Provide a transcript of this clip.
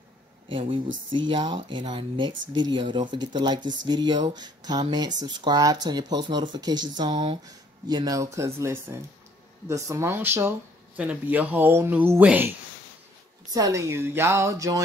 And we will see y'all in our next video. Don't forget to like this video, comment, subscribe, turn your post notifications on. You know, because listen, the Symone Show finna be a whole new way. I'm telling you, y'all join.